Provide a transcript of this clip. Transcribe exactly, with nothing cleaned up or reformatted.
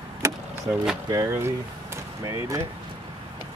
So we barely made it.